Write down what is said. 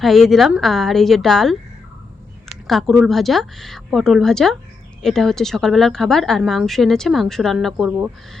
খাইয়ে দিলাম। আর এই যে ডাল, কাঁকরোল ভাজা, পটল ভাজা, এটা হচ্ছে সকালবেলার খাবার। আর মাংস এনেছে, মাংস রান্না করব।